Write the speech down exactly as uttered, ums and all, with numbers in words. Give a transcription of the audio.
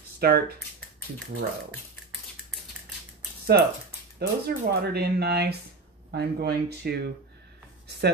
start to grow. So those are watered in nice. I'm going to set